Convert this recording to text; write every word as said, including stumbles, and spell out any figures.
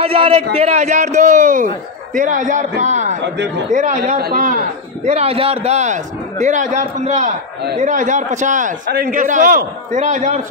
हजार एक, तेरह हजार दो, तेरह हजार पाँच, तेरह हजार पाँच, तेरह हजार दस, तेरह हजार पंद्रह, तेरह हजार पचास, अरे इनके सौ। तेरह हजार।